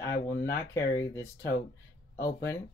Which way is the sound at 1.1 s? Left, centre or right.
Centre.